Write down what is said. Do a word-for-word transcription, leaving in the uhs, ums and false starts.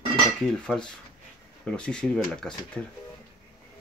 Es aquí el falso, pero sí sirve la casetera.